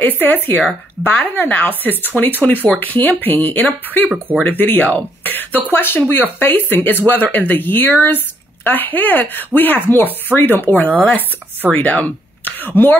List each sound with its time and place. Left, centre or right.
0.0 s speech: left